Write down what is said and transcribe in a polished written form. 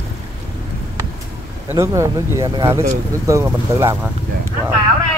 Cái nước gì anh? À, nước tương mà mình tự làm hả? Dạ. Wow.